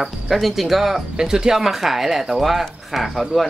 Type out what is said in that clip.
ก็จริงๆก็เป็นชุดที่เอามาขายแหละแต่ว่าขาเขาด้วน